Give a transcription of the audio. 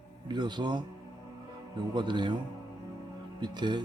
밀어서 5가 되네요. 밑에.